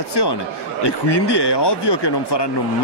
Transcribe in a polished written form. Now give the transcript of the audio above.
E quindi è ovvio che non faranno